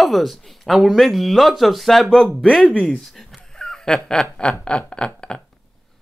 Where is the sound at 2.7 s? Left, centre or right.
Left.